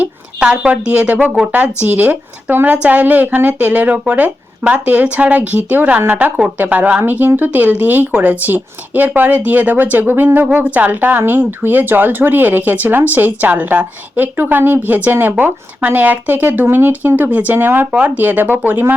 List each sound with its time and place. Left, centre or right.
0.0 s speech: centre